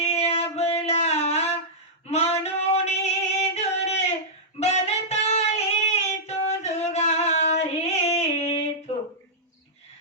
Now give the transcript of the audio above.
अबला म्हणून दुर्बलताही तू जुगारी तू.